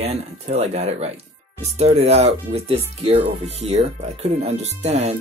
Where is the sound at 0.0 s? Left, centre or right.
Right.